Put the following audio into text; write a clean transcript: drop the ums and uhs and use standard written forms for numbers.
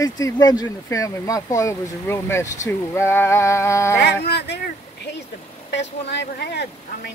It runs in the family. My father was a real mess too. That one right there, he's the best one I ever had. I mean,